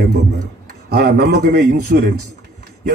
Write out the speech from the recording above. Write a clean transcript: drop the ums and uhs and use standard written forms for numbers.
బాబు గారు. అలా నమ్మకమే ఇన్సూరెన్స్.